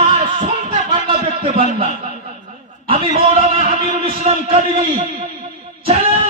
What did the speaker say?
আর শুনতে পান না, দেখতে পান না। আমি মৌলানা আমিরুল ইসলাম কালিমি চ্যালেঞ্জ।